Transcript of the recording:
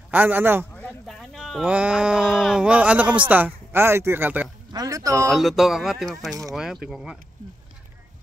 Ano? Wow, ano, kamusta? Ah, ito, teka. Ang luto. Oh, ang luto. Ako, tingnan ko nga, tingnan ko nga.